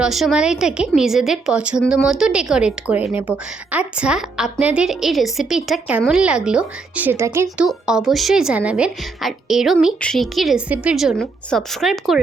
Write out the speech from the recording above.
রসমালাইটাকে নিজেদের পছন্দ মতো ডেকোরেট করে নেব। আচ্ছা, আপনাদের এই রেসিপিটা কেমন লাগলো সেটা কিন্তু অবশ্যই জানাবেন। আর এরমই ট্রিকি রেসিপির জন্য সাবস্ক্রাইব করে।